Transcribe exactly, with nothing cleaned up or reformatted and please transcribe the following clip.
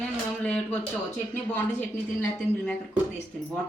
నువ్వేమో లేట్గా వచ్చావు. చట్నీ బాగుంటే చట్నీ తిని, లేకపోతే మిల్ మేకర్ కూర తీసి తిని బాగుంటుంది.